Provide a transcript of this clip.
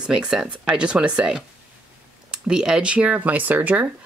Makes sense. I just want to say the edge here of my serger,